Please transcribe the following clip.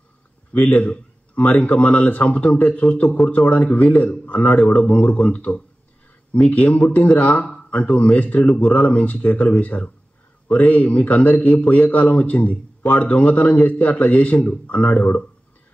వీల్లేదు, మరింక మనల్ని చంపుతుంటే చూస్తూ కూర్చోవడానికి వీల్లేదు అన్నాడెవడో బొంగురు గొంతుతో. మీకేం పుట్టిందిరా అంటూ మేస్త్రీలు గుర్రాల మించి కేకలు వేశారు. ఒరేయ్, మీకందరికీ పొయ్యే కాలం వచ్చింది, వాడు దొంగతనం చేస్తే అట్లా చేసిండు అన్నాడెవడో.